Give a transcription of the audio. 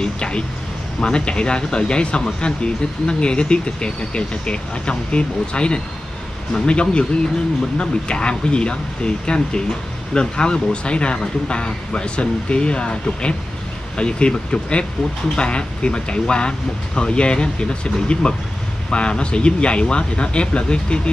Chạy mà nó chạy ra cái tờ giấy xong mà các anh chị nó nghe cái tiếng kẹt kẹt kẹt kẹt kẹt kẹt ở trong cái bộ sấy này, mà nó giống như nó bị cạ một cái gì đó, thì các anh chị nên tháo cái bộ sấy ra và chúng ta vệ sinh cái trục ép. Tại vì khi mà trục ép của chúng ta khi mà chạy qua một thời gian thì nó sẽ bị dính mực và nó sẽ dính dày quá thì nó ép là cái.